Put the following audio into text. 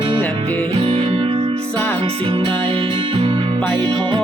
Again สร้างสิ่งใหม่ ไปพร้อ